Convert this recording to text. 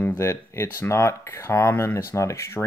That it's not common, it's not extreme.